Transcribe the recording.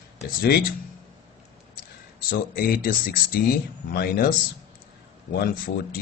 Let's do it. So 860 minus 140.